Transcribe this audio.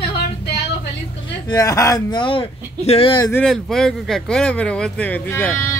Mejor te hago feliz con eso. Ya, no. Yo iba a decir el pollo de Coca-Cola, pero vos te metiste.